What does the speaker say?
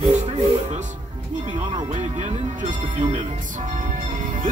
You staying with us. We'll be on our way again in just a few minutes.